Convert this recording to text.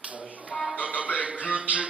Got that good.